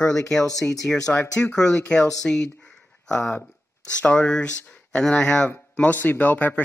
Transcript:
Curly kale seeds here. So I have two curly kale seed starters, and then I have mostly bell pepper.